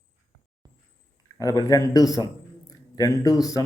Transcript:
അതേപോലെ 2 ദിവസം.